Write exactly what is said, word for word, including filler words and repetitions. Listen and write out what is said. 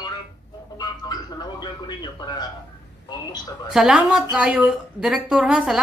Nanawag lang ko ninyo para almost ba? Salamat kayo, Direktor ha. Salamat.